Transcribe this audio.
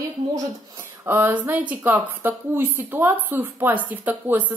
Может, знаете как, в такую ситуацию впасть и в такое